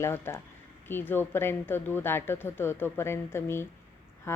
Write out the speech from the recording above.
होता की जोपर्यंत दूध आटत होतं तोपर्यंत मी हा.